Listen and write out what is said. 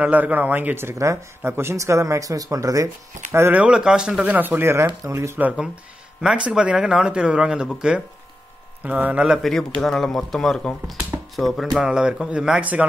நல்லா இருக்கும். நான் வாங்கி வச்சிருக்கிறேன். நான் கொஷின்ஸ்க்காக தான் மேக்ஸிமம் யூஸ் பண்ணுறது. நான் இதோட எவ்வளோ காஸ்ட்ன்றதை நான் சொல்லிடுறேன், உங்களுக்கு யூஸ்ஃபுல்லாக இருக்கும். மேக்ஸுக்கு பார்த்தீங்கன்னா 420 ரூபாங்க இந்த புக்கு. நல்ல பெரிய புக்கு தான், நல்லா மொத்தமாக இருக்கும். ஸோ பிரிண்ட்லாம் நல்லாவே இருக்கும். இது மேக்ஸுக்கான.